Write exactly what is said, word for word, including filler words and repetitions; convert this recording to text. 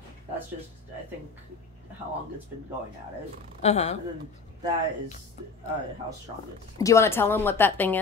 That's just, I think, how long it's been going at it. Uh-huh. And then that is uh, how strong it is. Do you want to tell them what that thing